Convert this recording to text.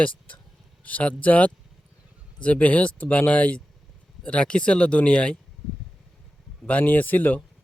সাজ্জাদ যে বেহেশত বানাই রাখিছিল দুনিয়ায়, বানিয়েছিল।